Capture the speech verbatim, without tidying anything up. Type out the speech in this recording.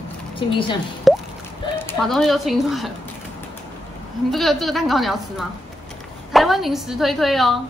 清冰箱，把东西都清出来了。你这个这个蛋糕你要吃吗？台湾零食推推哦。